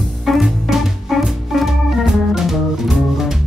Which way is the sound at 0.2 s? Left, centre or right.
Centre.